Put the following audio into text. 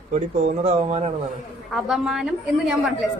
കൊടി പോകുന്നത് അപമാനമാണെന്നാണ്. അപമാനം എന്ന് ഞാൻ പറഞ്ഞില്ല.